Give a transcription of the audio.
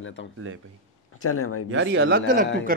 लेता हूँ। ले भाई। चलें भाई। यार ये अलग अलग क्यों कर?